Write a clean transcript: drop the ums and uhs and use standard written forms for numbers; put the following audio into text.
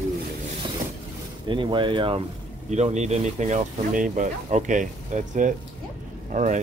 Anyway, you don't need anything else from me, but okay, that's it? Yep. All right.